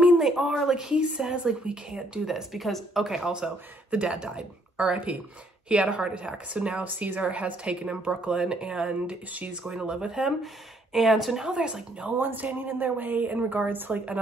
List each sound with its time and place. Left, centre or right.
0.2 s speech: centre
0.8 s speech: right
2.2 s speech: centre
4.1 s speech: centre
9.8 s speech: centre
11.5 s speech: right
12.2 s speech: right